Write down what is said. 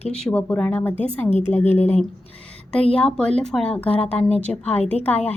शिवपुराणामध्ये सांगितलं गेलेलं आहे. तर या बलफळा घरात आणण्याचे फायदे काय आहेत?